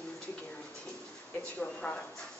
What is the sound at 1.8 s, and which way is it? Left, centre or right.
Speech, centre.